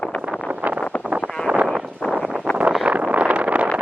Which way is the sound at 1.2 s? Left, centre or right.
Centre.